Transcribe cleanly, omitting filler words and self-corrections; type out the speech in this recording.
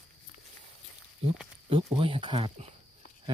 อึ๊บอึ๊บโอ้ยขาด